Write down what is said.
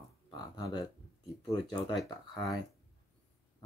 把它的底部的胶带打开。